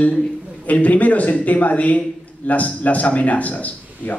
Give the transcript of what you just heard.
El primero es el tema de las amenazas.